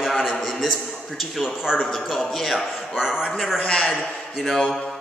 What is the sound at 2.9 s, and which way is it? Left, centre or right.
Speech, centre.